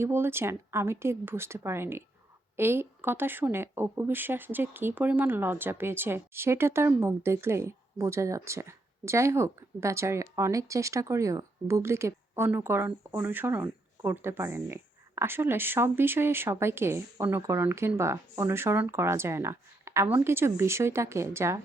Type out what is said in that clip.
বলেছেন আমি ঠিক বুঝতে পারিনি। এই কথা শুনে অপু বিশ্বাস যে কী পরিমাণ লজ্জা পেয়েছে সেটা তার মুখ দেখলেই বোঝা যাচ্ছে। যাই হোক, বেচারি অনেক চেষ্টা করেও বুবলিকে অনুকরণ অনুসরণ করতে পারেননি। আসলে সব বিষয়ে সবাইকে অনুকরণ কিংবা অনুসরণ করা যায় না, এমন কিছু বিষয় থাকে যা।